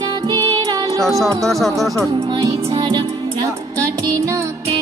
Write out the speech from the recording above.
সর সর, তোরা সর, তোরা সর। তোমায় ছাড়া রাত কাটে না।